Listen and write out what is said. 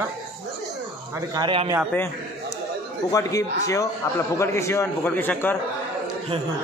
अभी खा रहे हम यहाँ पे फुकट की शेव, आपला फुकट की शेव आणि फुकट की शक्कर.